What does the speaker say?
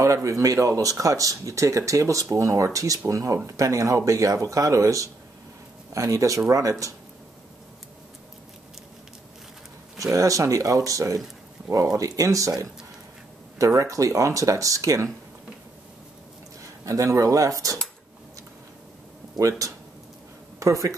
Now that we've made all those cuts, you take a tablespoon or a teaspoon, depending on how big your avocado is, and you just run it just on the outside, well, on the inside, directly onto that skin, and then we're left with perfect.